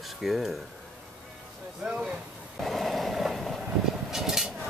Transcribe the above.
Looks good.